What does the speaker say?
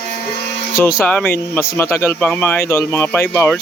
So sa amin, mas matagal pa mga idol, mga 5 hours.